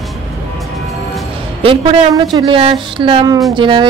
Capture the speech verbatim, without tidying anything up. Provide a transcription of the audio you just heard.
এরপরে আমরা চলে আসলাম জেনারেল।